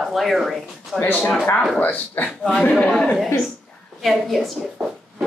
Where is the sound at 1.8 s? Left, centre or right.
Left.